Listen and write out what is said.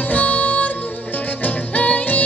Largo.